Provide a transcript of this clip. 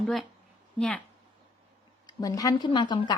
ด้วย เนี่ย เหมือนท่านขึ้นมากำกับ